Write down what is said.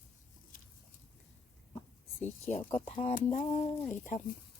สีเขียวก็ทานได้ทำ